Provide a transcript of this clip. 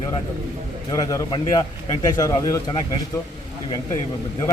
ದೇವರಾಜ್ ಅವರು, ಮಂಡ್ಯ ವೆಂಕಟೇಶ್ ಅವರು, ಅವರಿಗೂ ಚೆನ್ನಾಗಿ ನಡೀತು. ಈ ದೇವರಾಜ್.